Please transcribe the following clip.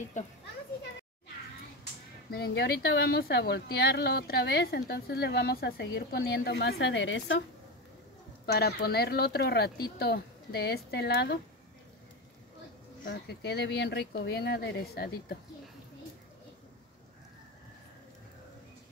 Miren, ya ahorita vamos a voltearlo otra vez, entonces le vamos a seguir poniendo más aderezo para ponerlo otro ratito de este lado, para que quede bien rico, bien aderezadito.